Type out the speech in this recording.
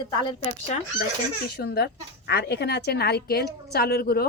তালের ব্যবসা দেখেন কি সুন্দর। আর এখানে আছে নারিকেল, চালের গুঁড়ো।